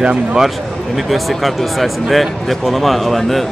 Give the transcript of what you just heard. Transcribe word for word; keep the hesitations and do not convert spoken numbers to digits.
RAM var. Ve microSD kart sayesinde depolama alanı.